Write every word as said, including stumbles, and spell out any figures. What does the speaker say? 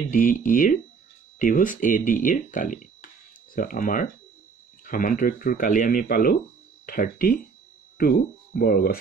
D ইৰ ত্ৰিভুজ A D ইৰ কালি। চ' আমাৰ সামান্তৰিকটোৰ কালি আমি পালোঁ থাৰ্টি টু বৰ্গ।